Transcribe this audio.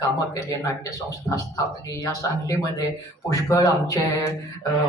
कामं केली, नाट्यसंस्था स्थापली. या सांगलीमध्ये पुष्कळ आमचे.